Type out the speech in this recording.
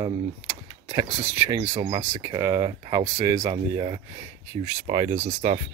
Texas Chainsaw Massacre houses and the huge spiders and stuff.